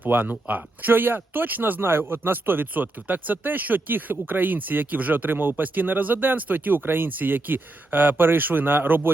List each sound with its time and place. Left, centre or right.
0.0 s speech: right
1.8 s speech: right